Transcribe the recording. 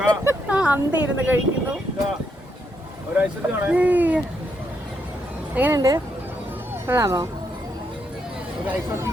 അന്ത ഇരുന്ന് കഴിക്കുന്നു. അയ്യോ. എങ്ങനെയുണ്ട്? കൊള്ളാമോ?